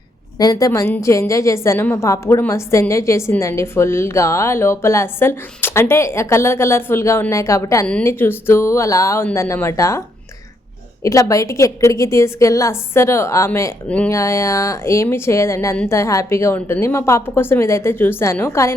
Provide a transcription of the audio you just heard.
నేనైతే మంచి ఎంజాయ్ చేశాను. మా పాప కూడా మస్తు ఎంజాయ్ చేసిందండి ఫుల్గా. లోపల అస్సలు అంటే కలర్ఫుల్గా ఉన్నాయి కాబట్టి అన్నీ చూస్తూ అలా ఉందన్నమాట. ఇట్లా బయటికి ఎక్కడికి తీసుకెళ్ళినా అస్సలు ఆమె ఏమీ చేయదండి, అంత హ్యాపీగా ఉంటుంది. మా పాప కోసం ఇదైతే చూశాను కానీ.